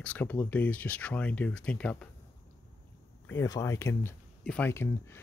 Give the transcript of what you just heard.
Next couple of days just trying to think up if I can.